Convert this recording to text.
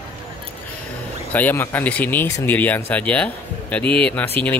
Saya makan di sini sendirian saja. Jadi nasinya